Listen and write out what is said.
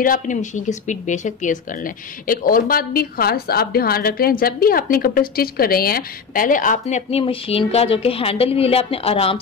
फिर आप अपनी मशीन की स्पीड बेशक तेज़ कर लें। एक और बात भी ख़ास आप ध्यान रख लें, जब भी आपने कपड़े स्टिच कर रहे हैं पहले आपने अपनी मशीन का जो कि हैंडल व्हील है आपने आराम।